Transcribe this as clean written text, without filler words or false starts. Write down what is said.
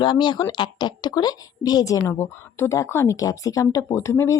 আমি এখন একটা একটা করে ভেজে নেবো। তো দেখো আমি ক্যাপসিকামটা প্রথমে ভেজে।